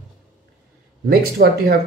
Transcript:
Next, what you have